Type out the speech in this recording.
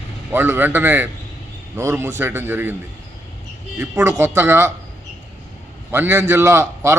వాళ్ళు వెంటనే నోరు మూసేయటం జరిగింది. ఇప్పుడు కొత్తగా మన్యం జిల్లా.